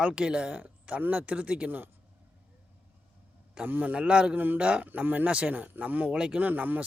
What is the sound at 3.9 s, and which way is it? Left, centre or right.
Speech, right.